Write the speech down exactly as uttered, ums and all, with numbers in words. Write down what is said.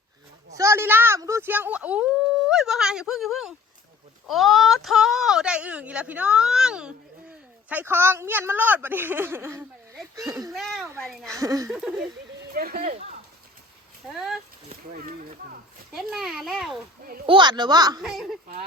โซลีลามึงดูเสียงอ้วอุ้ยบ่หายอย่าพึ่งอย่าพึ่ง โอ้โทได้อึ่งอีกแล้วพี่น้อง ใส่คองเมียนมาโลดบัดนี้ ได้ปิ้งแล้วบัดนี้นะ ดีๆเด้อ เออ เห็นหน้าแล้ว อวดเลยบ่ ปลา